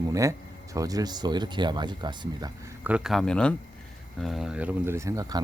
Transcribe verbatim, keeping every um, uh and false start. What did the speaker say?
때문에 저질소 이렇게 해야 맞을 것 같습니다. 그렇게 하면은 어, 여러분들이 생각하는.